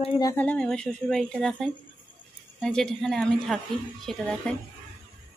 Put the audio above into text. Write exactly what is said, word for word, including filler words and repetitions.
বাড়ি দেখালাম, এবার শ্বশুর বাড়িটা দেখাই, মানে যেটাখানে আমি থাকি সেটা দেখাই।